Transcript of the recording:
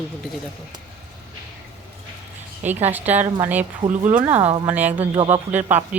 ফুটেছে দেখো। এই গাছটার মানে ফুলগুলো না মানে একদম জবা ফুলের পাপড়ি।